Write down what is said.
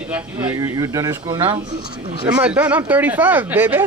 You done in school now? Am I done? I'm 35, baby.